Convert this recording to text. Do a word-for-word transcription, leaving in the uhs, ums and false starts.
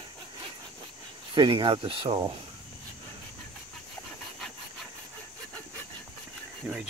Thinning out the soul. Anyway,